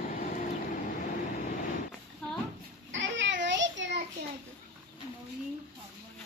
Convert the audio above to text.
嚇？冇煙。